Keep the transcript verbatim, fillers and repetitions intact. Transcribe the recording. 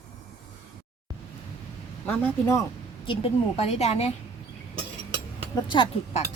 มามาพี่น้อง กินเป็นหมูปานิดาเนี่ย รสชาติถูกปาก